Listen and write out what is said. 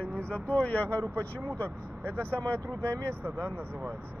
Не за то, я говорю, почему так? Это самое трудное место, да, называется?